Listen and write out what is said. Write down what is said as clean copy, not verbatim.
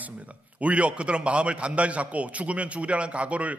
오히려 그들은 마음을 단단히 잡고 죽으면 죽으리라는 각오를.